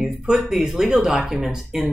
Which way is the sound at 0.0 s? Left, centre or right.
Centre.